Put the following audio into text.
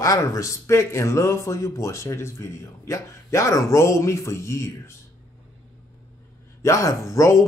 Out of respect and love for your boy, share this video. Y'all done rolled me for years. Y'all have rolled